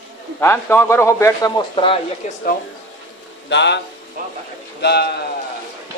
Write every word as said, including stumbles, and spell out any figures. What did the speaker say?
Tá? Então agora o Roberto vai mostrar aí a questão da, da...